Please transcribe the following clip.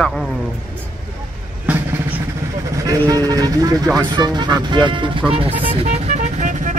Et l'inauguration va bientôt commencer.